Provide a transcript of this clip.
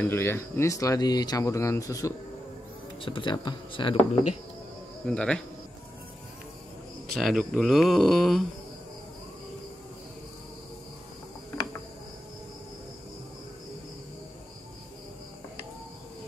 Dulu ya. Ini setelah dicampur dengan susu seperti apa? Saya aduk dulu deh. Bentar ya. Saya aduk dulu.